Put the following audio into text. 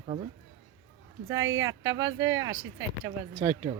হবে? যাই 8টা বাজে, আসি 4টা বাজে। 4টা।